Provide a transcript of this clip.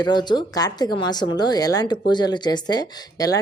ఈరోజు కార్తీక మాసంలో ఎలాంటి పూజలు చేస్తే ఎలా